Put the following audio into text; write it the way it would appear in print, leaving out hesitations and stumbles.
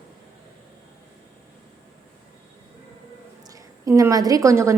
இந்த மாதிரி கொஞ்சம் கொஞ்சம்.